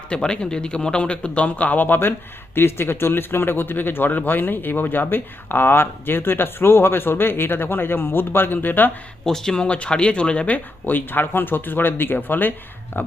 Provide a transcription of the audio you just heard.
থাকতে পারে, কিন্তু এদিকে মোটামুটি একটু দমকা হাওয়া পাবেন, 30 থেকে 40 কিলোমিটার গতিবেগে, ঝড়ের ভয় নেই, এইভাবে যাবে। আর যেহেতু এটা স্লোভাবে সরবে, এইটা দেখুন, এই যে বুধবার কিন্তু এটা পশ্চিমবঙ্গ ছাড়িয়ে চলে যাবে ওই ঝাড়খণ্ড ছত্তিশগড়ের দিকে। ফলে